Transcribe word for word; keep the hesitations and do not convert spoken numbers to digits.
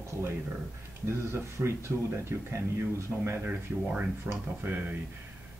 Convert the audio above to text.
Calculator. This is a free tool that you can use no matter if you are in front of a